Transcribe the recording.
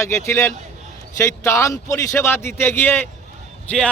গেছিলেন, সেই ত্রাণ পরিষেবা দিতে গিয়ে যে